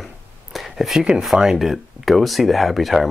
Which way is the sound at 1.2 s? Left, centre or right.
Centre.